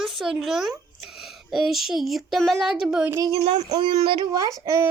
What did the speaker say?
Söylüyorum. Yüklemelerde böyle yılan oyunları var.